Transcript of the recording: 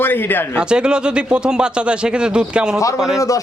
পরে হিটে আসবে। আচ্ছা, এগুলো যদি প্রথম বাচ্চা দেয় সেক্ষেত্রে দুধ কেমন হতে পারে? সর্বনিম্ন 10।